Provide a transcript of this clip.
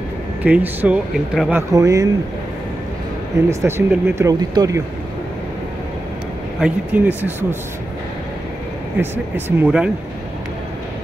Que hizo el trabajo en la estación del Metro Auditorio. Allí tienes ese mural.